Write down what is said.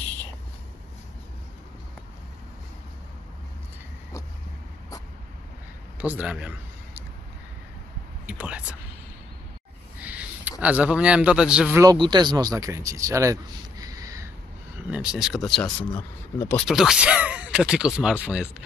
Pozdrawiam i polecam. A zapomniałem dodać, że vlogu też można kręcić, ale nie wiem, czy nie szkoda czasu na postprodukcję. To tylko smartfon jest.